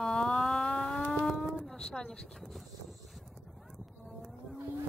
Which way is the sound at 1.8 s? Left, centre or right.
Centre.